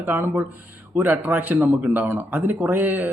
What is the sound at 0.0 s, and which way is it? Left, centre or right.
Speech, right.